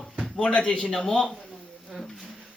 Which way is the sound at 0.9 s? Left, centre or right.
Centre.